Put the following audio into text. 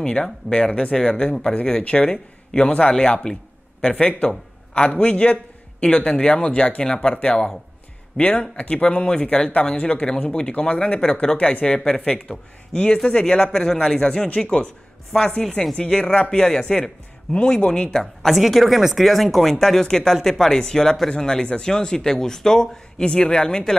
Mira, verde, ese verde me parece que es chévere. Y vamos a darle Apply. Perfecto. Add widget y lo tendríamos ya aquí en la parte de abajo. ¿Vieron? Aquí podemos modificar el tamaño si lo queremos un poquitico más grande, pero creo que ahí se ve perfecto. Y esta sería la personalización, chicos. Fácil, sencilla y rápida de hacer. Muy bonita. Así que quiero que me escribas en comentarios qué tal te pareció la personalización, si te gustó y si realmente la